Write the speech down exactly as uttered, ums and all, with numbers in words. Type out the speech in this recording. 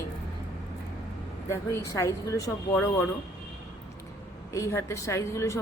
দেখো এই সাইজগুলো সব বড় বড়, এই হাতের সাইজগুলো সব।